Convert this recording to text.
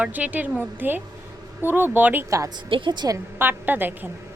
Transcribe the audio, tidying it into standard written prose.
জর্জেটের মধ্যে পুরো বডি কাজ, দেখেছেন? পাটটা দেখেন।